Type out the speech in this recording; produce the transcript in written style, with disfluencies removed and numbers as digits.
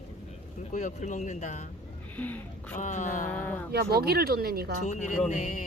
물고기가 굴 먹는다. 그렇구나. 야, 먹이를 줬네, 니가. 좋은 일 했네.